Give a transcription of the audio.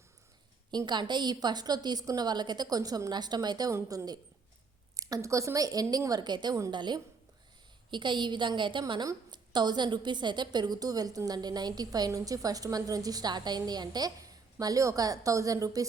ఇంకా అంటే ఈ ఫస్ట్లో తీసుకున్న వాళ్ళకైతే కొంచెం నష్టం అయితే ఉంటుంది, అందుకోసమే ఎండింగ్ వరకు అయితే ఉండాలి. ఇక ఈ విధంగా అయితే మనం 1000 రూపీస్ అయితే పెరుగుతూ వెళ్తుందండి. 95 నుంచి ఫస్ట్ మంత్ నుంచి స్టార్ట్ అయింది అంటే మళ్ళీ ఒక 1000 రూపీస్.